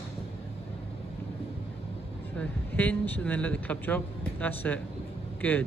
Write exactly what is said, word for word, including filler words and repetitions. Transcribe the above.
So hinge and then let the club drop. That's it. Good.